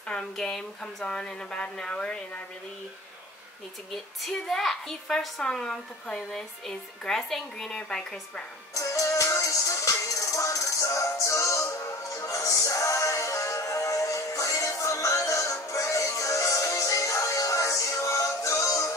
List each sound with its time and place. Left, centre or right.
0.1 s speech: centre
3.9 s a child's voice: centre
8.7 s music: left